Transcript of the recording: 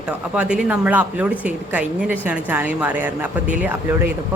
കേട്ടോ. അപ്പോൾ അതിൽ നമ്മൾ അപ്ലോഡ് ചെയ്ത് കഴിഞ്ഞ ശേഷമാണ് ചാനൽ മാറിയായിരുന്നത്. അപ്പോൾ ഇതിൽ അപ്ലോഡ് ചെയ്തപ്പോൾ.